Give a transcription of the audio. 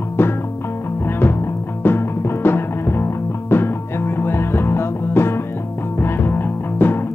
Everywhere that lovers met.